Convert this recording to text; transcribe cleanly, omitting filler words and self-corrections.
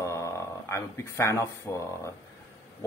I'm a big fan of.